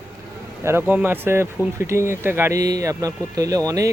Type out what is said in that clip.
এরকম আছে ফুল ফিটিং একটা গাড়ি আপনার করতে হলে অনেক।